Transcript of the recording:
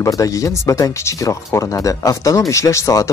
Birdagiga nisbatan kichikroq ko'rinadi. Avtonom ishlash soati.